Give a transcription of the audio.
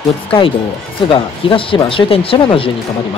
四街道、菅、東千葉、終点千葉の順に停まります。